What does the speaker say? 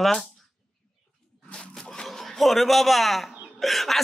ওরে বাবা।